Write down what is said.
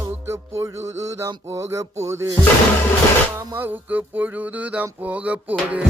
பொழுதுதான் போக போகுது, மாமாவுக்கு பொழுதுதான் போக போகுது.